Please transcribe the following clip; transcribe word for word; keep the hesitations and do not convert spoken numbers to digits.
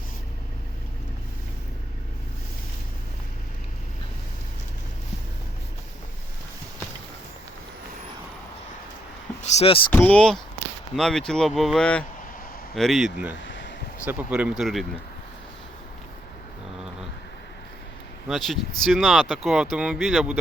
Все скло, навіть лобове, рідне. Все по периметру рідне. Ага. Значить, ціна такого автомобіля буде.